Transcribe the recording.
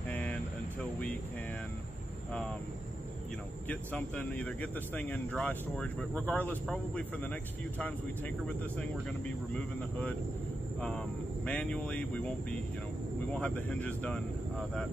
And until we can, you know, get something, either get this thing in dry storage, but regardless, probably for the next few times we tinker with this thing, we're going to be removing the hood manually. We won't be, you know, we won't have the hinges done that